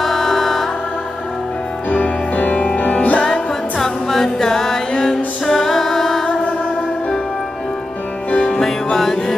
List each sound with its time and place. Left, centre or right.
0.0 s music: centre
1.9 s music: left
3.2 s music: centre
8.3 s music: left
8.9 s music: centre